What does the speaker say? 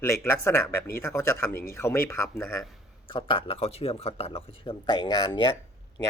เหล็กลักษณะแบบนี้ถ้าเขาจะทำอย่างนี้เขาไม่พับนะฮะเขาตัดแล้วเขาเชื่อมเขาตัดแล้วเขาเชื่อมแต่งานเนี้ย